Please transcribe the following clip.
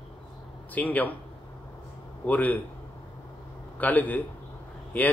சிங்கம், ஒரு கழுகு.